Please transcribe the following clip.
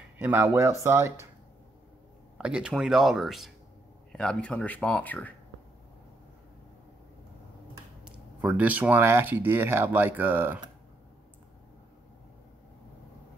In my website, I get $20 and I become their sponsor. For this one, I actually did have like a